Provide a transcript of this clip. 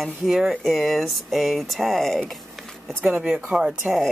And here is a tag. It's going to be a card tag.